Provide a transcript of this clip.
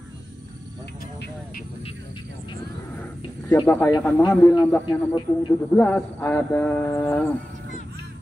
Siapakah yang akan mengambil nampaknya nomor punggung 17 ada.